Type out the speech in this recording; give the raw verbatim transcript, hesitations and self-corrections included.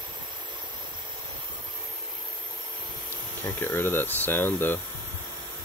Can't get rid of that sound though.